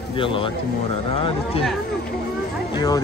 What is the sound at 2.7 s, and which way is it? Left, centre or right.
Speech, centre.